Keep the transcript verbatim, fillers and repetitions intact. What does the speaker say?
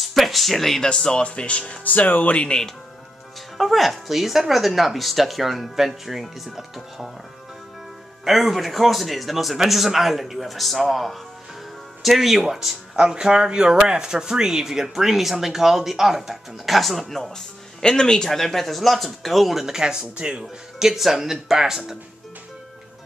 Especially the swordfish. So, what do you need? A raft, please. I'd rather not be stuck here on adventuring isn't up to par. Oh, but of course it is. The most adventuresome island you ever saw. Tell you what, I'll carve you a raft for free if you could bring me something called the artifact from the castle up north. In the meantime, I bet there's lots of gold in the castle, too. Get some, then buy something.